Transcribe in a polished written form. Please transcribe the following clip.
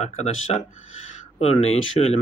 Arkadaşlar. Örneğin şöyle.